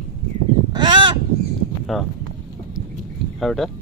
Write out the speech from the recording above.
हाँ हाँ बेटा।